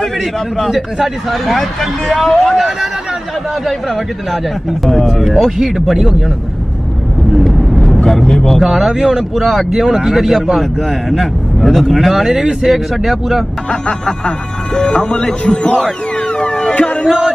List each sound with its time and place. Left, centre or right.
1.0 s speech: centre
5.6 s speech: centre
7.3 s vehicle: centre
8.0 s speech: centre
8.6 s speech: centre
9.7 s speech: right
10.1 s speech: centre
10.6 s speech: centre
13.7 s speech: left
16.3 s music: left